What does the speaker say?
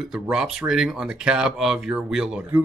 The ROPS rating on the cab of your wheel loader.